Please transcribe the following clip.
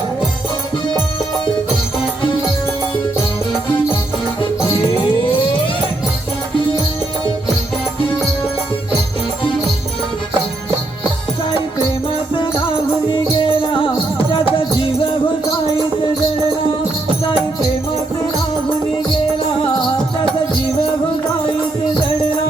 साई प्रेमात राहून गेला, त्याचा जीव हो साईत जडला. साई प्रेमात राहून गेला, त्याचा जीव हो साईत जडला.